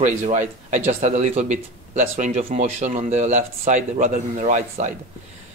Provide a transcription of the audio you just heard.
Crazy, right? I just had a little bit less range of motion on the left side rather than the right side.